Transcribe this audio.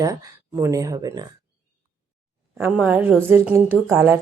মনে হবে না। আমার রোজের কিন্তু কালার।